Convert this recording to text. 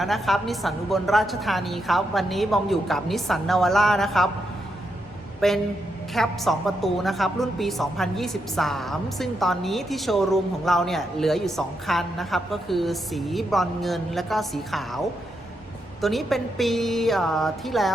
นะครับนิสสันอุบลราชธานีครับ วันนี้บอมอยู่กับนิสสันนาวาร่านะครับ เป็นแคป 2 ประตูนะครับ รุ่นปี 2023 ซึ่งตอนนี้ที่โชว์รูมของเราเนี่ยเหลืออยู่ 2 คันนะครับ ก็คือสีบรอนซ์เงินและก็สีขาว ตัวนี้เป็นปี ที่แล้ว